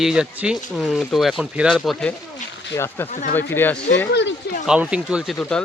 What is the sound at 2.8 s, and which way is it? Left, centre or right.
Speech, left.